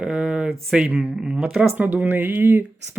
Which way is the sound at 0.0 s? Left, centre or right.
Centre.